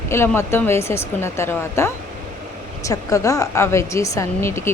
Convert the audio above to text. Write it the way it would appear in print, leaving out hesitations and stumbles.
ఇలా మొత్తం వేసేసుకున్న తర్వాత చక్కగా ఆ వెజ్జీస్ అన్నిటికీ.